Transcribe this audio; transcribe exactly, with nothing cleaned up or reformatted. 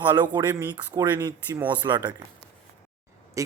ভালো করে মিক্স করে নিচ্ছি মশলাটাকে।